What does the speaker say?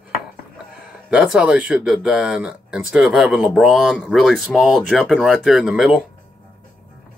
That's how they should have done. Instead of having LeBron really small jumping right there in the middle.